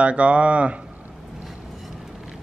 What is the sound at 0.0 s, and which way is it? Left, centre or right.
Speech, right.